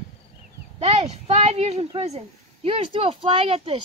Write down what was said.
That is 5 years in prison. You just threw a flag at the